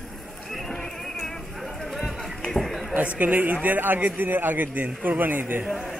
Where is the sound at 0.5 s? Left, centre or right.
Centre.